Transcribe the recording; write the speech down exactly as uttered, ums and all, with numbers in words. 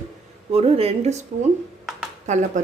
ஒரு ரெண்டு ஸ்பூன் கடலப்பருப்பு.